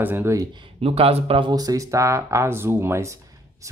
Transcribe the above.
Fazendo aí. No caso, para você está azul, mas se